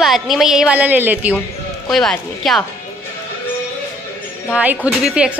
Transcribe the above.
बात नहीं, मैं यही वाला ले लेती हूँ, कोई बात नहीं। क्या भाई खुद भी फेंक।